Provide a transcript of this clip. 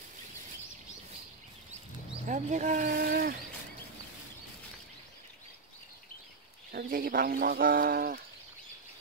삼색아, 삼색이 밥 먹어.